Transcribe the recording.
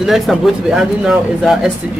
The next I'm going to be adding now is our STP.